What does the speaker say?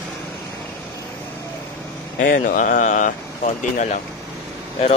Ayan o, konti na lang. Pero